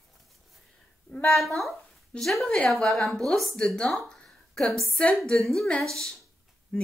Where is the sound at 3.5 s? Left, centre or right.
Centre.